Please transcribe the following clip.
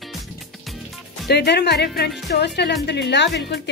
तो इधर हमारे फ्रेंच टोस्ट अल्हम्दुलिल्लाह बिल्कुल।